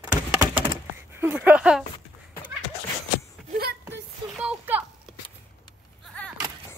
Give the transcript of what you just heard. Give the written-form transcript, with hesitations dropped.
Bruh. Let the smoke up.